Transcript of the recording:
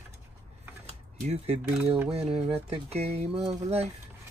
You could be a winner at the game of life.